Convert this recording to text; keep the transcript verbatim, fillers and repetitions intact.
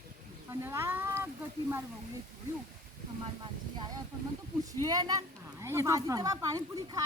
અને આ ગતિ મારી વહુએ જોયું કે મારી માજી આયા, પણ મને તો પૂછ્યું ના. હા, એ તો માજી તમારે પાણીપુરી ખા.